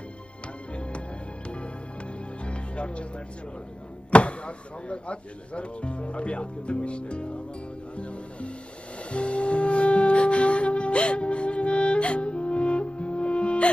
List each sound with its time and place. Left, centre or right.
2.4 s music: left
4.1 s speech: left
9.1 s music: left